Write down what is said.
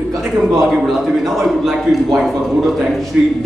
कार्यक्रम को आगे बढ़ाते हुए now I would like to invite for vote of thanks Shri.